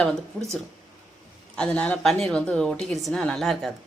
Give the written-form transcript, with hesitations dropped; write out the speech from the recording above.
வந்து பிடிச்சிரும். அதனால் பன்னீர் வந்து ஒட்டிக்கிருச்சுன்னா நல்லா இருக்காது.